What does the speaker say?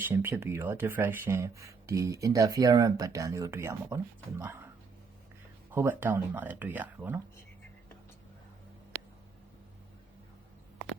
ဖြစ်ပြီးတော့ diffraction ဒီ interference pattern လေးကိုတွေ့ရမှာပေါ့နော်ဒီမှာဟိုဘက်တောင်းလေးမှာလည်းတွေ့ရတယ်ပေါ့နော်။